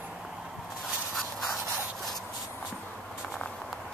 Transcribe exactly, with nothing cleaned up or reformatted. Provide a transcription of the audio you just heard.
(no speech)